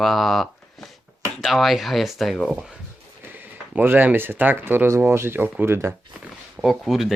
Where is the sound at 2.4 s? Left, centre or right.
Centre.